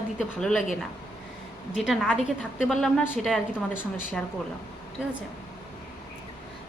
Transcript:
দিতে ভালো লাগে না, যেটা না দেখে থাকতে পারলাম না সেটাই আর কি তোমাদের সঙ্গে শেয়ার করলাম, ঠিক আছে।